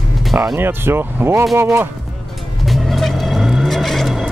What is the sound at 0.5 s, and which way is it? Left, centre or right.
Speech, right.